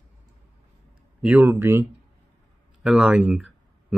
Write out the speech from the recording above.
You'll be aligning.